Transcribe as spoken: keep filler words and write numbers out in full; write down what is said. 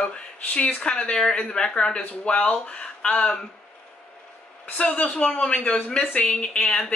She's kind of there in the background as well. Um, so this one woman goes missing, and